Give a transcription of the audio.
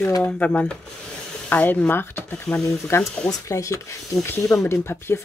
Wenn man Alben macht, da kann man den so ganz großflächig den Kleber mit dem Papier